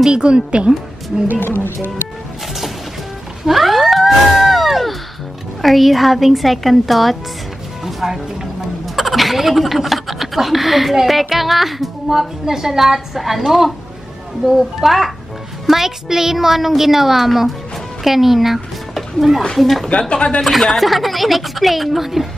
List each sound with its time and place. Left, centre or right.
0.1 s a woman's voice: right
3.4 s a sound: centre
5.6 s a woman's voice: centre
7.8 s music: centre
8.8 s a woman's voice: centre
18.0 s a sound: centre
19.5 s speech: centre
19.9 s speech: left
20.4 s a woman's voice: centre